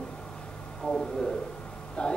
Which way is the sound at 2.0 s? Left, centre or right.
Left.